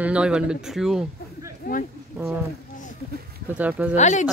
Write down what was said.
Non, il va le mettre plus haut. Ouais. Ouais. Peut-être à la place Allez.